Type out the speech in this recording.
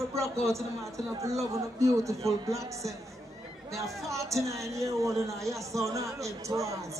Broke out in the matter of love and a beautiful black self. They are 49-year-old and I yes, so not head towards.